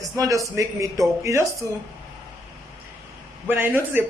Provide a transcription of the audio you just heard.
It's not just to make me talk. It's just to, when I notice a